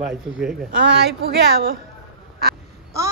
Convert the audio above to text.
आइपुग्यो है। आइपुग्यो अब।